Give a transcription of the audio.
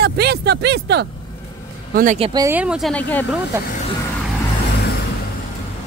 Pisto, pisto. Donde hay que pedir, mucha, no hay que ser bruta.